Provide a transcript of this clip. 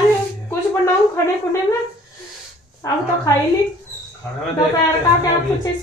कुछ बनाऊं खाने खुने में? अब तो खाई ली। खाने में दोपहर का क्या कुछ।